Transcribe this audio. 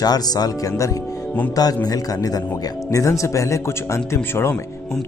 4 साल के अंदर ही मुमताज महल का निधन हो गया। निधन से पहले कुछ अंतिम क्षणों में।